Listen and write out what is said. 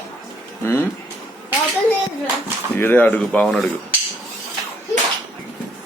ఇదే అడుగు, పావును అడుగు.